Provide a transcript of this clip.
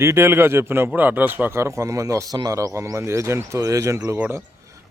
డీటెయిల్గా చెప్పినప్పుడు అడ్రస్ ప్రకారం కొంతమంది వస్తున్నారు, కొంతమంది ఏజెంట్లు కూడా.